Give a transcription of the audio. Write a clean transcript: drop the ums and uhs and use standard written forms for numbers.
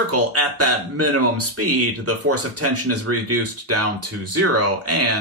At that minimum speed, the force of tension is reduced down to zero, and